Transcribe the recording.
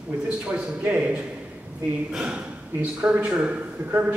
With this choice of gauge, the curvature